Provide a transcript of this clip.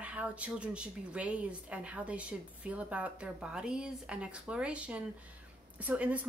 How children should be raised and how they should feel about their bodies and exploration. So in this